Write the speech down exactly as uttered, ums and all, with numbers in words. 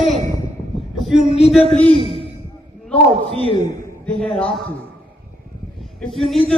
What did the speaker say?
If you neither believe nor fear the hereafter. If you neither